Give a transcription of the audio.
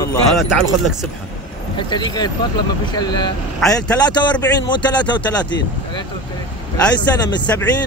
الله. هلا تعال خذ لك سبحه. الحتة دي كانت فاضلة ما فيش الا عيل 43 مو 33. 33. اي سنة من 70؟